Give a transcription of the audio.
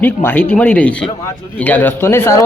માહિતી મળી રહી છે. ઇજાગ્રસ્તોને સારવાર.